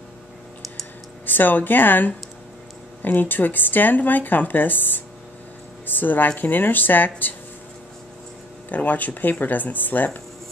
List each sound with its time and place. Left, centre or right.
1.2 s speech: left
8.6 s speech: left